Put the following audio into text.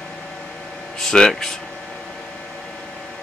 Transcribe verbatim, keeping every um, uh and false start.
Six.